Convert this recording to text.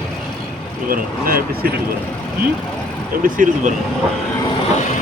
இது பாருங்க, என்ன எப்படி சீருது பாருங்க. எப்படி சீருது பாருங்க.